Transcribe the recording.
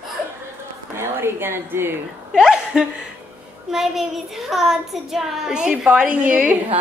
Now what are you going to do? My baby's hard to drive. Is she biting you?